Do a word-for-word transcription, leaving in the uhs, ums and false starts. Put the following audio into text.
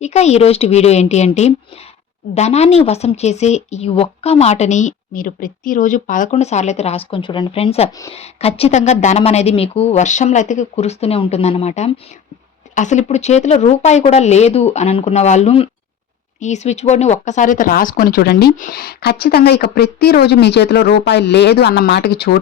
ఇక ఈరోజు వీడియో ఏంటి అంటే, ధనాన్ని వశం చేసే ఈ ఒక్క మాటని మీరు ప్రతిరోజు పదకొండు సార్లు అయితే రాసుకొని చూడండి ఫ్రెండ్స్. ఖచ్చితంగా ధనం అనేది మీకు వర్షంలో అయితే కురుస్తూనే ఉంటుందన్నమాట. అసలు ఇప్పుడు చేతిలో రూపాయి కూడా లేదు అని అనుకున్న వాళ్ళు ఈ స్విచ్ బోర్డ్ని ఒక్కసారి అయితే రాసుకొని చూడండి. ఖచ్చితంగా ఇక ప్రతిరోజు మీ చేతిలో రూపాయి లేదు అన్న మాటకి చోటు.